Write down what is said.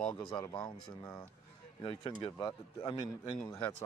Ball goes out of bounds, and you know, you couldn't get. I mean, England hats.